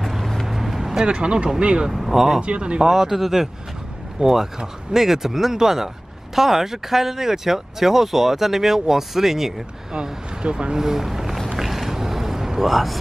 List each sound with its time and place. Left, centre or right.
0.0 s vehicle: centre
0.5 s vehicle: centre
1.0 s speech: right
1.9 s speech: centre
2.4 s speech: right
2.8 s speech: centre
10.4 s speech: right
10.8 s vehicle: centre